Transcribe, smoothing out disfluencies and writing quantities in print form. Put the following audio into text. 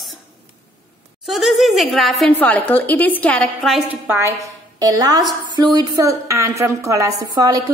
So this is a Graafian follicle. It is characterized by a large fluid-filled antrum called as a follicle.